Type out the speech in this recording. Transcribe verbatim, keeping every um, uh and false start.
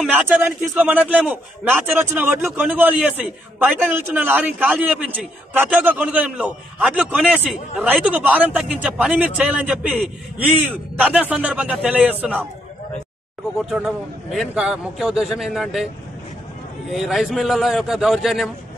మ్యాచర్ అని తీసుకోమనట్లేము. మ్యాచర్ వచ్చిన వడ్లు కొనుగోలు చేసి బయట నిల్చున్న లారీని ఖాళీ చేపించి ప్రతి ఒక్క కొనుగోలులో అడ్లు కొనేసి రైతుకు భారం తగ్గించే పని మీరు చేయాలని చెప్పి ఈ ధర్నా సందర్భంగా తెలియజేస్తున్నాం. కూర్చోవడం మెయిన్ ముఖ్య ఉద్దేశం ఏంటంటే ఈ రైస్ మిల్లల యొక్క దౌర్జన్యం.